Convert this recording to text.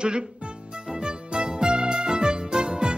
Çocuk.